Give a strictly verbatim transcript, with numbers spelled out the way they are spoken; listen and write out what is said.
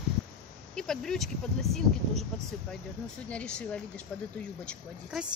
И под брючки, под лосинки тоже под все пойдет. Но сегодня решила, видишь, под эту юбочку одеть. Красиво.